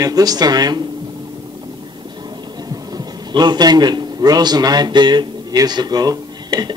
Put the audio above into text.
At this time, a little thing that Rose and I did years ago.